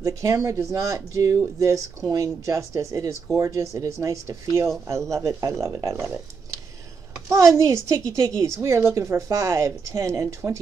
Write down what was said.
The camera does not do this coin justice. It is gorgeous. It is nice to feel. I love it. I love it. I love it. On these Tikki Tikkis, we are looking for 5, 10, and 20